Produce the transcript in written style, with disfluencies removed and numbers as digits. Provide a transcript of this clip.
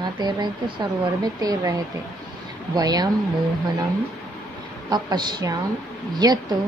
तैर रहे थे? सरोवर में तैर रहे थे। वयम मोहनम अपश्याम यत।